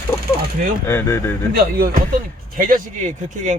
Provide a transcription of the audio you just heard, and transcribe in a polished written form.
아, 그래요? 네, 네, 네. 근데 이거 어떤 개자식이 그렇게 얘기한.